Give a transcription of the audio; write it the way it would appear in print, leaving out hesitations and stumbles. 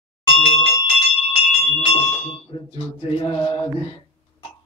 तन्नो विष्णुः प्रचोदयात्.